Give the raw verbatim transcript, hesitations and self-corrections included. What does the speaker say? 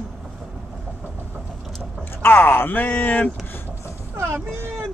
Ah, man. Ah, man.